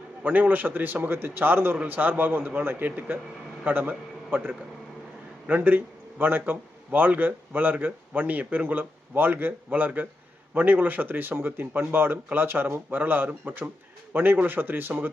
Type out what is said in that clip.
வன்னியகுல சத்திரிய சமூகத்தை சார்ந்தவர்கள் சார்பாக வந்து நான் கேட்டுக்க கடமைப்பட்டிருக்கேன். நன்றி, வணக்கம். வாழ்க வளர்க வன்னிய பெருங்குளம், வாழ்க வளர்க வன்னியகுல சத்திரிய சமூகத்தின் பண்பாடும் கலாச்சாரமும் வரலாறும் மற்றும் வன்னியகுல சத்திரிய சமூக.